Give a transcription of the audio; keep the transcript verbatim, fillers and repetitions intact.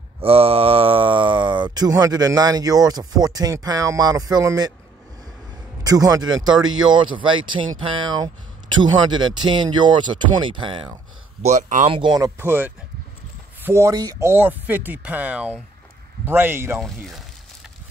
Uh, two hundred ninety yards of fourteen pound monofilament, two hundred thirty yards of eighteen pound, two hundred ten yards of twenty pound. But I'm gonna put forty or fifty pound braid on here.